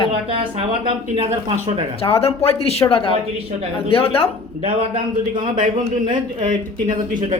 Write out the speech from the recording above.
জোড়াটা চাওয়ার দাম 3500 টাকা। চাওয়া দাম 3500 টাকা। 3500 টাকা। আর দেওয়ার দাম? দেওয়ার দাম যদি কোনো ভাই বন্ধু নেয় 3200 টাকা।